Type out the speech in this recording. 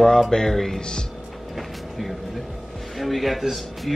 Strawberries. And we got this